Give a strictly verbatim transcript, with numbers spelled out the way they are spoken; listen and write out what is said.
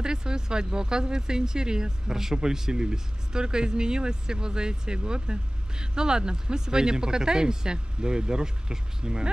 Смотреть свою свадьбу. Оказывается, интересно. Хорошо повеселились. Столько изменилось всего за эти годы. Ну ладно, мы сегодня Поедем покатаемся. Давай дорожку тоже поснимаем.